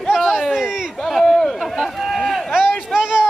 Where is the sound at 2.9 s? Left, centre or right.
Centre.